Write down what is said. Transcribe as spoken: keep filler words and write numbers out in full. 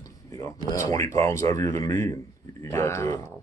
you know, Yeah. twenty pounds heavier than me, and he got the Wow.